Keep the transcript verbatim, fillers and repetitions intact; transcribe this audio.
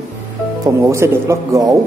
Phòng ngủ sẽ được lót gỗ.